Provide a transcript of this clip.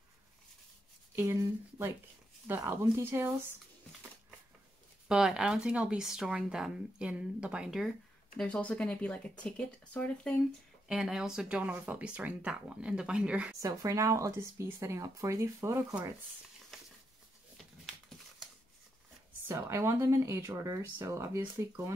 in like the album details, but I don't think I'll be storing them in the binder. There's also going to be like a ticket sort of thing, and I also don't know if I'll be storing that one in the binder. So for now, I'll just be setting up for the photocards. So I want them in age order, so obviously Goeun